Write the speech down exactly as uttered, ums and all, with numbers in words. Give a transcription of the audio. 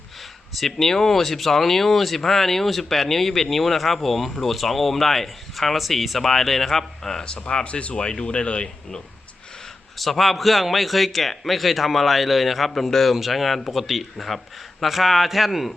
สิบ นิ้ว สิบสอง นิ้ว สิบห้า นิ้ว สิบแปด นิ้ว ยี่สิบเอ็ด นิ้วนะครับผมโหลด สอง โอห์มได้ข้างละ สี่ สบายเลยนะครับอ่าสภาพสวยๆดูได้เลยนู่น สภาพเครื่องไม่เคยแกะไม่เคยทำอะไรเลยนะครับเดิมๆใช้งานปกตินะครับ ราคาแท่น